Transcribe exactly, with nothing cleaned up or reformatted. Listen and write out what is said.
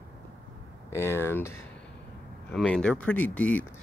And I mean, they're pretty deep.